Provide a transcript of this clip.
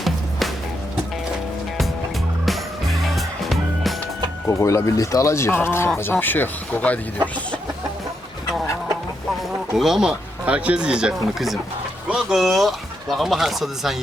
Gogo'yla birlikte alacağız artık. Yapacak bir şey yok. Gogo, haydi gidiyoruz. Gogo ama herkes yiyecek bunu kızım. Gogo. Bak ama sadece sen.